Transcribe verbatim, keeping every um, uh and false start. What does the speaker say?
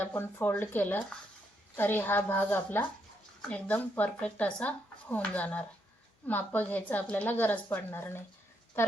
आपण फोल्ड केलं तरी हा भाग आपला एकदम परफेक्ट असा होऊन जाणार, मापं घ्यायचं आपल्याला गरज पडणार नाही. तर.